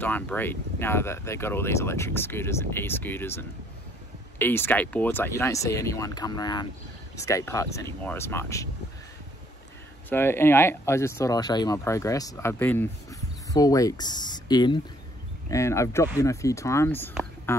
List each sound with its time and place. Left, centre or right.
0.0 s speech: centre
10.0 s speech: centre